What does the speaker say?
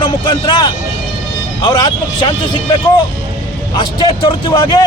ಮುಖಾಂತರ ಅವರ ಆತ್ಮಕ್ಕೆ ಶಾಂತಿ ಸಿಗಬೇಕು. ಅಷ್ಟೇ ತ್ವರಿತವಾಗಿ.